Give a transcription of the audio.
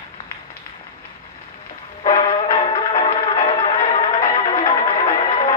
(no speech)